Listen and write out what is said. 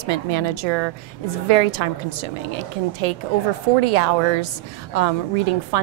Manager is very time consuming. It can take over 40 hours reading fund.